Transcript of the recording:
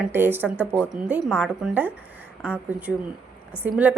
Taste అంతా పోతుంది. మాడకుండా కొంచెం సిమ్లో.